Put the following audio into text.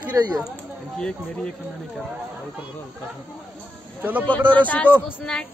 रही है। इनकी एक मेरी एक है, मैं नहीं कर रहा, ऊपर करो हल्का सा। चलो पकड़ो रस्सी को। उसने।